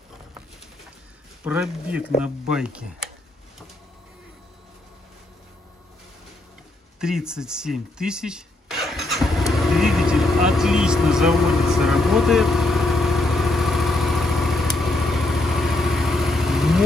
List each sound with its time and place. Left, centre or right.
1.4 s speech: centre
7.0 s a sound: centre
10.5 s vehicle: centre